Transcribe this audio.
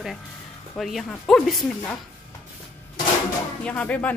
है। और यहाँ, ओ बिस्मिल्लाह, यहाँ पे बन।